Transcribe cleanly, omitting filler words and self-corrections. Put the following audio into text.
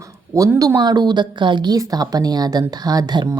ಒಂದು ಮಾಡುವುದಕ್ಕಾಗಿಯೇ ಸ್ಥಾಪನೆಯಾದಂತಹ ಧರ್ಮ.